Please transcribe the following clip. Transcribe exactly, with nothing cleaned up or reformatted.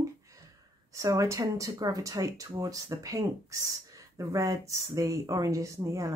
So I tend to gravitate towards the pinks, the reds, the oranges and the yellows.